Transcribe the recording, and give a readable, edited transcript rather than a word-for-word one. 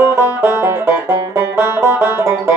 (no speech)